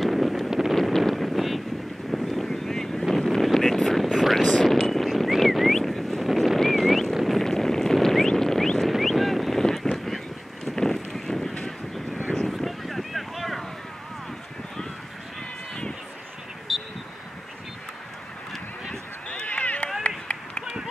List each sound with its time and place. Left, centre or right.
0.0 s wind noise: centre
0.8 s wind noise: centre
2.0 s boat: centre
4.6 s a sound: centre
7.2 s boat: centre
8.9 s clip-clop: centre
10.8 s boat: centre
12.4 s a sound: centre
16.7 s vehicle: centre
19.2 s run: left